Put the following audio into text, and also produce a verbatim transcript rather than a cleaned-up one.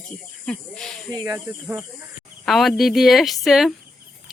ঠিক আছে তো। আমার দিদি এসছে।